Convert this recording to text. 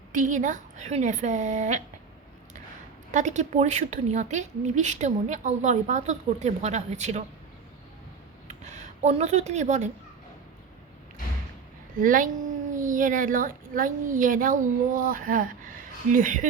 দ্বীনা হুনাফা। তাদেরকে পরিশুদ্ধ নিয়তে নিবিষ্ট মনে আল্লাহর ইবাদত করতে বলা হয়েছিল। অন্যত্র তিনি বলেন, লান ইয়ানালাল্লাহা।